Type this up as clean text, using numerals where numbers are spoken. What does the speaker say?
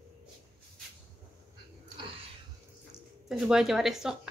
Entonces voy a llevar esto.